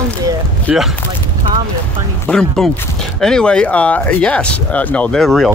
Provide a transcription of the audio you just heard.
There. Yeah. Like a comedy, a funny Boom, boom. Anyway, yes. No, they're real.